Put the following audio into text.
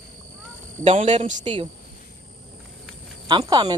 Don't let them steal. I'm coming.